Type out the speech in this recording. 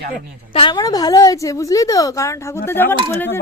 তার মানে ভালো হয়েছে, বুঝলি তো, কারণ ঠাকুরদা যখন বলেছে।